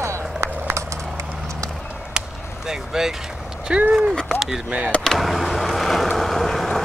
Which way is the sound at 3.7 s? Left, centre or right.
Centre.